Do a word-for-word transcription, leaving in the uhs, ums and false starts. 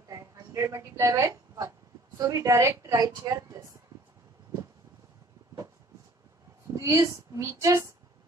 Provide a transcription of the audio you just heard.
Hundred multiply by one. So we direct write here this. These meters.